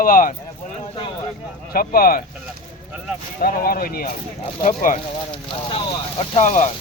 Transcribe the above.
56, તારો વારો નહીં આવે. 56, 58.